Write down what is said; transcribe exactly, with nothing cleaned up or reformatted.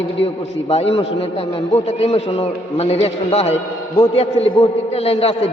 Video করছি বা ইমোশনের টাইমে আমি বহুত একটা ইমোশন মানে রিয়াকশন দেওয়া হয়, বহুত অ্যাকচুয়ালি বহুত ট্যালেন্ট আছে।